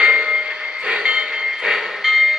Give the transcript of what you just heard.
(no speech)